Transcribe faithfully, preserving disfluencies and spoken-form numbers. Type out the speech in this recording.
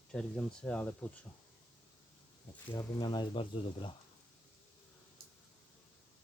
Czerwiące, ale po co? Jak wymiana jest bardzo dobra.